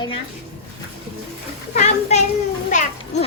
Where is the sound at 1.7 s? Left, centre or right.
Left.